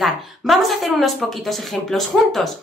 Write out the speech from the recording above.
Vamos a hacer unos poquitos ejemplos juntos.